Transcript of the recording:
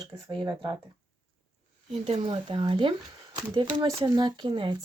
Свої витрати. Йдемо далі. Дивимося на кінець.